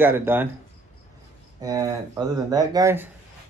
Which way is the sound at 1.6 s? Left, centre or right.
Centre.